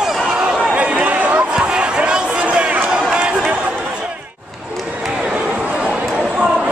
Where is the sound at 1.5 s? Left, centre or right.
Centre.